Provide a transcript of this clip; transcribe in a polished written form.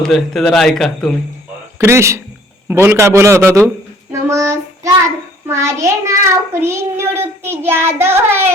ते जरा ऐका तुम्ही. क्रिश, बोल, काय बोलत होता तू? नमस्कार, माझे नाव क्रीन निवृत्ती जाधव आहे.